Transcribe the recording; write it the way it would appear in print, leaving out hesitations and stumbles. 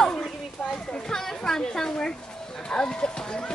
You're coming from somewhere.